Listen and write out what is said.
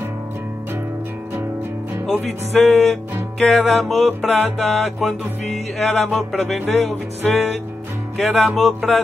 Ouvi dizer que era amor pra dar, quando vi era amor pra vender. Ouvi dizer que era amor pra